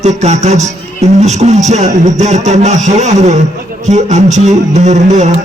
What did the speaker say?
ते काकाज इंग्लिश स्कूलच्या विद्यार्थ्यांना हवं हवं ही आमची धोरणं.